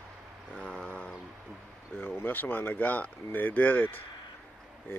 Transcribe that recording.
הוא אומר שם הנהגה נהדרת.